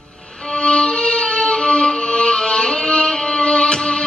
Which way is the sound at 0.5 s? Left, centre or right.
Left.